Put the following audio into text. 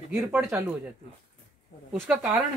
गिरपड़ चालू हो जाती है। उसका कारण।